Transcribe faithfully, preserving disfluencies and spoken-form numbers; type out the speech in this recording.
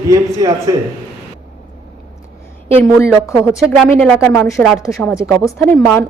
DMC আছে। এর মূল লক্ষ্য হচ্ছে গ্রামীণ এলাকার মানুষের আর্থসামাজিক অবস্থানের মান।